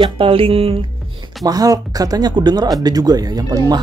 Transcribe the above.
Yang paling mahal katanya aku dengar ada juga ya, yang paling mahal.